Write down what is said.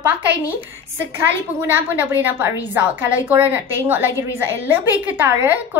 Pakai ni, sekali penggunaan pun dah boleh nampak result. Kalau korang nak tengok lagi result yang lebih ketara,